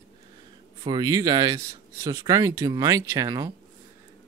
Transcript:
For you guys subscribing to my channel.